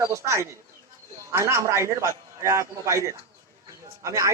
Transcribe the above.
ব্যবস্থা আইনে আইনা, আমরা আইনের কোনো বাইরে না। আমি।